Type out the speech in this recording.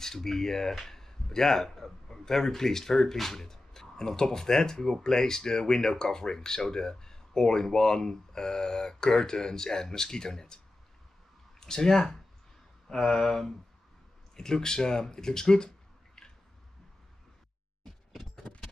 To be, but yeah, I'm very pleased with it. And on top of that, we will place the window covering, so the all-in-one curtains and mosquito net. So yeah, it looks good.